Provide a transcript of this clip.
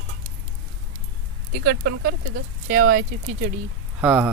तिखट पण करते तर शेवायची खिचडी. हा.